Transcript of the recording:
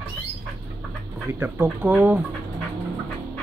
Poquito a poco.